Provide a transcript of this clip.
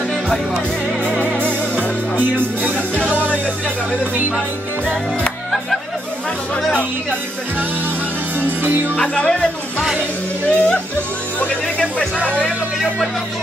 El cielo va a bendecir a través de tus manos. A través de tus manos, no de las mías, dice el Señor. A través de tus manos. Porque tienes que empezar a creer lo que yo he puesto en tu